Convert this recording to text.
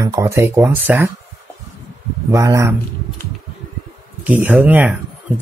Có thể quan sát và làm kỹ hơn nha.